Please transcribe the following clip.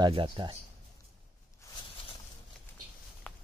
जाता है।